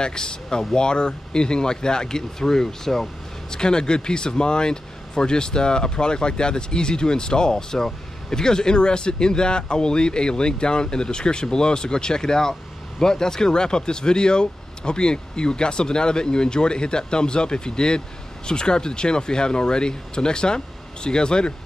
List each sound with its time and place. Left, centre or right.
0.0 s speech: left; by 3.1 s centre
3.4 s speech: left